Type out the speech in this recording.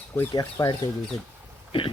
કોઈક એક્સપાયર થઈ ગઈ છે.